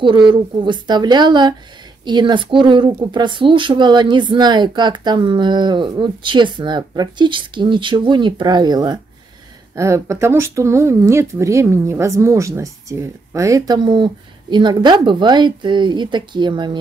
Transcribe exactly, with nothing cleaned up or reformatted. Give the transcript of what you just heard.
Скорую руку выставляла и на скорую руку прослушивала, не зная, как там, ну, честно, практически ничего не правила. Потому что, ну, нет времени, возможности. Поэтому иногда бывает и такие моменты.